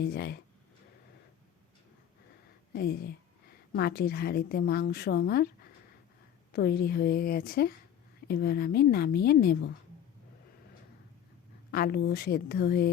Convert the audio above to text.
যায়। এই যে মাটির হাঁড়িতে মাংস আমার তৈরি হয়ে গেছে। এবার আমি নামিয়ে নেব। আলুও সেদ্ধ হয়ে।